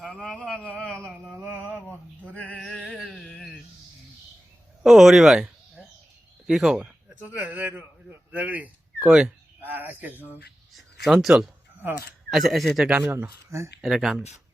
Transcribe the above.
ও হরি ভাই, কি খবর? কই চঞ্চল? আচ্ছা আচ্ছা, এটা গান গাও না, এটা গান।